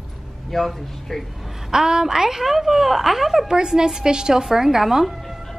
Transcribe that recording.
Yours is straight. I have a bird's nest fishtail fern, Grandma.